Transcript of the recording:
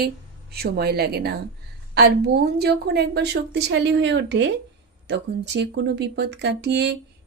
সময় লাগে না। আর মন যখন একবার শক্তিশালী হয়ে ওঠে, তখন যে কোনো বিপদ কাটিয়ে।